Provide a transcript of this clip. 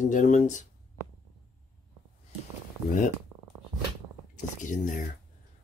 And gentlemen. Right. Let's get in there.